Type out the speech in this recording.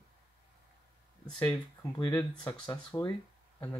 Save completed successfully, and then